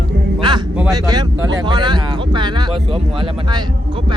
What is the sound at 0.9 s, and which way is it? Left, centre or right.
Speech, centre.